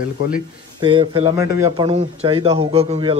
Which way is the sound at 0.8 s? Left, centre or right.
Centre.